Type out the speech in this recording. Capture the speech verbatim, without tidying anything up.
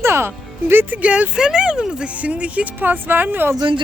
Da. Betty gelsene yanımıza. Şimdi hiç pas vermiyor. Az önce.